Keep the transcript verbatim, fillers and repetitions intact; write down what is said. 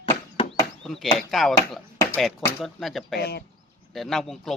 คนแก่เก้าแปดคนก็น่าจะแปด แต่นั่งวงกลม